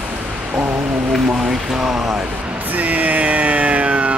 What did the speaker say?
Oh my God. Damn.